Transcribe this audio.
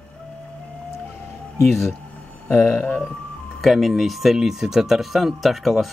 Из каменной столицы Татарстан Ташкала.